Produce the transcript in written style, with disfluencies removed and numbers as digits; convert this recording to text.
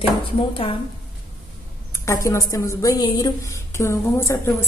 Tenho que montar. Aqui nós temos o banheiro, que eu não vou mostrar pra vocês.